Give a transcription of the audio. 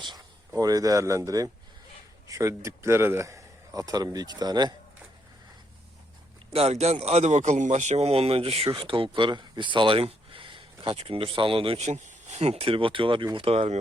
Orayı değerlendireyim. Şöyle diplere de atarım bir iki tane. Derken hadi bakalım başlayayım ama ondan önce şu tavukları bir salayım. Kaç gündür salmadığım için trip atıyorlar, yumurta vermiyor.